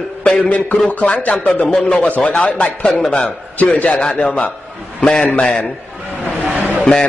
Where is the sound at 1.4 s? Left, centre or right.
Left.